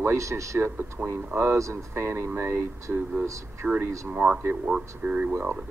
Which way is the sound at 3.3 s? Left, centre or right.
Right.